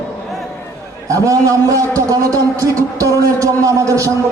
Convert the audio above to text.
এবং আমরা একটা গণতান্ত্রিক উত্তরণের জন্য আমাদের।